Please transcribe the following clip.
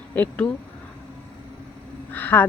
একটু হাত।